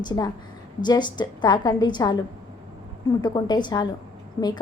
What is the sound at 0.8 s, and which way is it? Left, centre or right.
A woman's voice, centre.